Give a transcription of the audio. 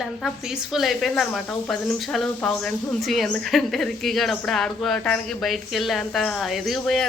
అంతా పీస్ఫుల్ అయిపోయింది అనమాట ఓ 10 నిమిషాలు పావు గంట నుంచి. ఎందుకంటే రిక్కీగాడు అప్పుడే ఆడుకోవటానికి బయటికి వెళ్ళి అంత ఎదిగిపోయాడు.